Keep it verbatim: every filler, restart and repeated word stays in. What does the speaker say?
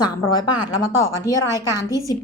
สามร้อย บาท แล้วมาต่อกันที่รายการที่